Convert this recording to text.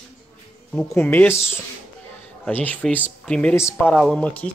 No começo, a gente fez primeiro esse paralama aqui,